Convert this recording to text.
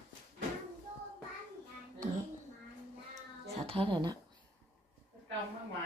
Đó. Sạch hết rồi đó.